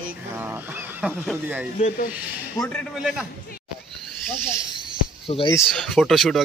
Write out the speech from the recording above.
हाँ, पोर्ट्रेट में लेना. So guys, photoshoot.